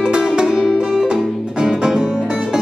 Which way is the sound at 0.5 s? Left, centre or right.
Centre.